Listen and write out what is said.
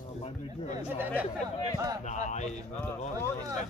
Nei, men det var.